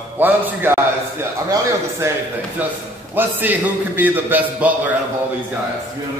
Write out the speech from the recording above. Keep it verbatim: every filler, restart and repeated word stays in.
Why don't you guys, yeah, I mean, I don't even have to say anything. Just let's see who can be the best butler out of all these guys.